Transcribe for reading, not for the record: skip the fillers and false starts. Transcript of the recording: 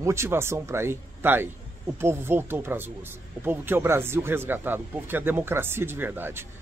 Motivação para ir, tá aí. O povo voltou para as ruas. O povo quer o Brasil resgatado. O povo quer a democracia de verdade.